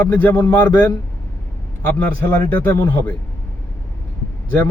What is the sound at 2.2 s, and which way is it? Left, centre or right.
Speech, left.